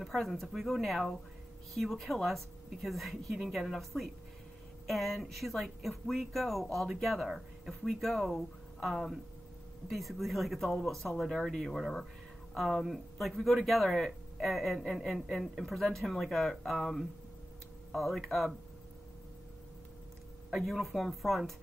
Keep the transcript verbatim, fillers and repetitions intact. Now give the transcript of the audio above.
The presents. If we go now, he will kill us because he didn't get enough sleep. And she's like, if we go all together, if we go, um, basically like it's all about solidarity or whatever. Um, like we go together and, and, and, and, and present him like a, um, uh, like a, a uniform front.